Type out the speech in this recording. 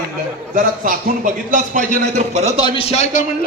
जरा चाखून बघितलाच पाहिजे, नाही तर परत आयुष्य आहे का म्हणलं.